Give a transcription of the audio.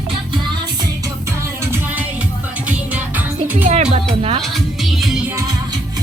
Kaklase, kabarangay, pati na ang CPR ba to na? Pamilya.